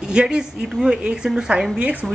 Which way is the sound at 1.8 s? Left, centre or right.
Right.